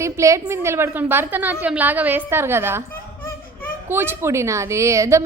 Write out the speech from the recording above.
ఈ ప్లేట్ మీద నిలబడుకొని భరతనాట్యం లాగా వేస్తారు కదా, కూచిపూడి నాది. ఏదో.